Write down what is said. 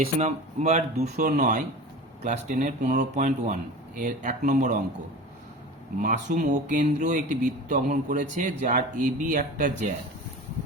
Page number 209, class 10-এর 15.1 এর 1 নম্বর অঙ্ক। মাসুম ও কেন্দ্র একটি বৃত্ত অঙ্কন করেছে যার এবি একটা জ্যা।